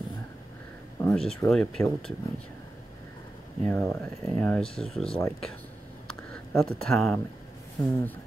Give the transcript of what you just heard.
It just really appealed to me. You know, it just was like, at the time,